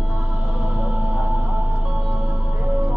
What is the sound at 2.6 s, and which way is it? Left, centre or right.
Music, right.